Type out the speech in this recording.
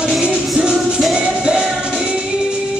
Tout est permis.